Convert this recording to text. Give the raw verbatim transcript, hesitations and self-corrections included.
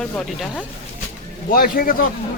বডিটা, হ্যাঁ। বয়স হয়ে গেছে।